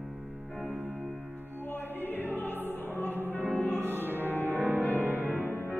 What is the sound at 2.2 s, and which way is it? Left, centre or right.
Music, left.